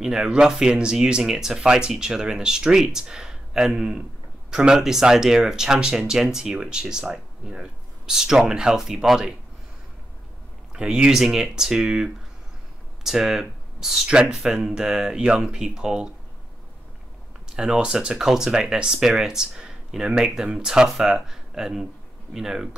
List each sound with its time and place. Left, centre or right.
0.0 s speech: centre
10.7 s speech: centre
17.5 s speech: centre